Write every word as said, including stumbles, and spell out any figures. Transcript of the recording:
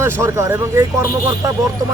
সরকার এবং এই কর্মকর্তা বর্তমান।